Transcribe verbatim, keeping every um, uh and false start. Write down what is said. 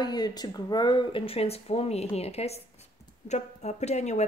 You to grow and transform you here, okay? Drop, uh, put down your weapon.